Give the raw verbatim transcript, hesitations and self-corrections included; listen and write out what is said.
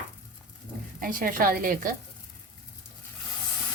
അതിനുശേഷം അതിലേക്ക്.